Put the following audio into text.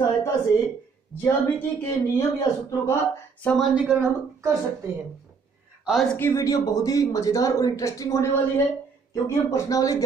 सहायता से ज्यामिति के नियम या सूत्रों का सामान्यीकरण हम कर सकते हैं। आज की वीडियो बहुत ही मजेदार और इंटरेस्टिंग होने वाली है, क्योंकि हम प्रश्नावली।